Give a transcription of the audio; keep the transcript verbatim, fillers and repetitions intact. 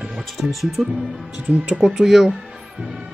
哇，这阵时阵，这阵足够水哦。